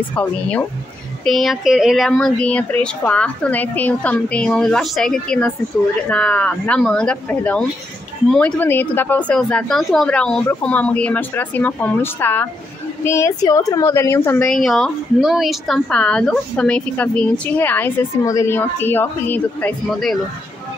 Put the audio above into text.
Colinho. Tem aquele, ele é a manguinha 3/4, né? Tem um elastec aqui na cintura, na manga, perdão. Muito bonito, dá pra você usar tanto ombro a ombro, como a manguinha mais pra cima, como está. Tem esse outro modelinho também, ó, no estampado, também fica R$ 20 esse modelinho aqui, ó, que lindo que tá esse modelo.